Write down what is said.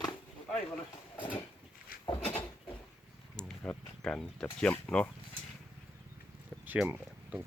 ใต้ก่อนนะ ครับการจับเชื่อมเนาะ จับเชื่อมต้อง